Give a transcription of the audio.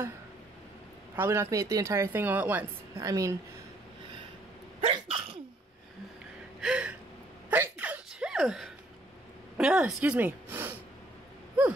Probably not gonna eat the entire thing all at once. I mean, excuse me. Whew.